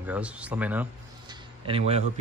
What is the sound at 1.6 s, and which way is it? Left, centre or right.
Speech, centre.